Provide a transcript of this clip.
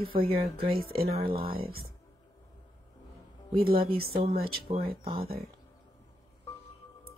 You for your grace in our lives. We love you so much for it, Father.